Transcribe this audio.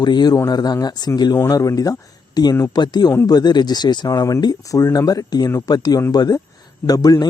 ஒரே ஒரு ஓனர் தாங்க. சிங்கிள் ஓனர் வண்டி தான். TN 39 ரெஜிஸ்ட்ரேஷனான வண்டி. Full number TN 39 99.